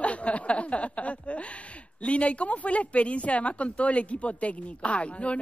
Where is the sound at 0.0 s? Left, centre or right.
Left.